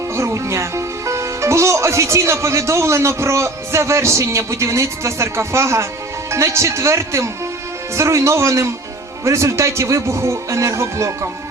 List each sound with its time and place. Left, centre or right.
0.2 s speech: right